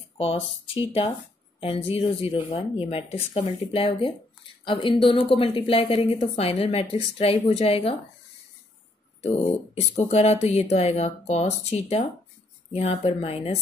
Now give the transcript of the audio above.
Cos theta and 0 0 1, ये matrix का multiply हो गया। अब इन दोनों को मल्टीप्लाई करेंगे तो final matrix derive हो जाएगा। तो इसको करा तो ये तो आएगा कॉस थीटा, यहाँ पर माइनस।